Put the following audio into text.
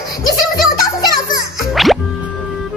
你信不信我告诉谢老师？